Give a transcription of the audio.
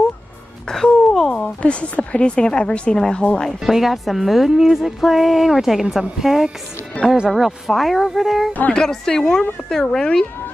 cool. This is the prettiest thing I've ever seen in my whole life. We got some mood music playing. We're taking some pics. There's a real fire over there. You got to stay warm up there, Remy.